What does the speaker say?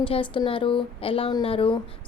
చేస్తున్నారు? ఎలా ఉన్నారు?